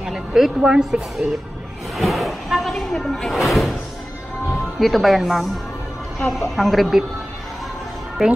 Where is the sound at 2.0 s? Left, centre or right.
Centre.